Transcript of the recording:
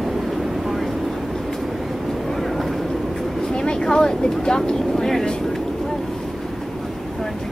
They might call it the ducky plant.